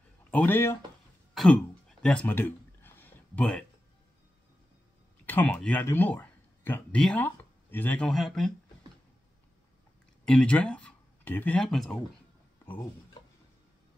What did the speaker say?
Odell, cool. That's my dude. But come on, you got to do more. D-Hop, is that going to happen in the draft? If it happens, oh.